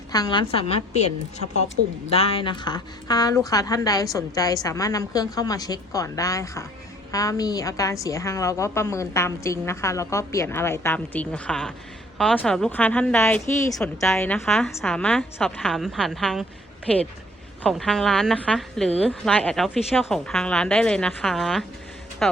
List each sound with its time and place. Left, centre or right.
0.1 s a woman's voice: centre